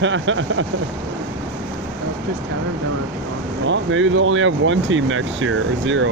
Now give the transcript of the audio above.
Well, maybe they'll only have one team next year, or zero.